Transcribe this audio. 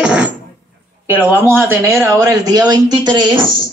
Que lo vamos a tener ahora el día 23.